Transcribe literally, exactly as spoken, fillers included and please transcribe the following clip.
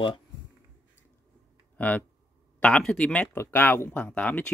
tám xăng ti mét và cao cũng khoảng tám đến chín.